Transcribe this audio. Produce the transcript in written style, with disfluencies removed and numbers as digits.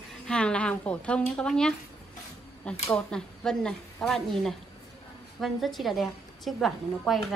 Hàng là hàng phổ thông nhé các bác nhé. Này, cột này, vân này, các bạn nhìn này. Vân rất chi là đẹp. Chiếc đoạn này nó quay vào.